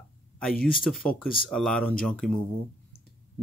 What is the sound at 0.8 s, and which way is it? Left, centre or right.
Speech, centre.